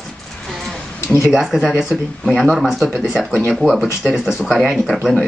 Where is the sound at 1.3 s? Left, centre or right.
Centre.